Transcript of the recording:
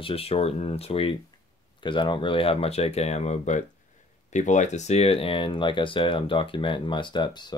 It's just short and sweet because I don't really have much AK ammo, but people like to see it, and like I said, I'm documenting my steps.